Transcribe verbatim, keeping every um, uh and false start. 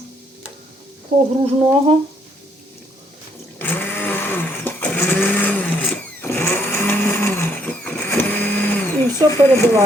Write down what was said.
Погружного. І все перебиваю.